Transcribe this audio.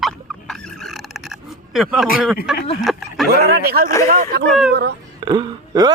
দেখাও, দেখাও, তাকলো দিব আৰু।